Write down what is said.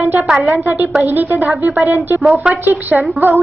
पाल्यांसाठी पहिली ते दहावी पर्यंतचे मोफत शिक्षण व.